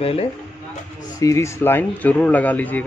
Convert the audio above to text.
पहले series line ज़रूर लगा लीजिएगा।